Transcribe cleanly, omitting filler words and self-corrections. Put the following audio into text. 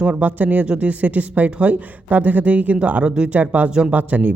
বাচ্চা নিয়ে যদি স্যাটিসফাইড হয়, তার দেখা দেখি কিন্তু আরও 2, 4, 5 জন বাচ্চা নিবে।